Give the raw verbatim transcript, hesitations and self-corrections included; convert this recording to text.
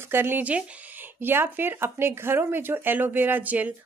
कर लीजिए, या फिर अपने घरों में जो aloe vera gel.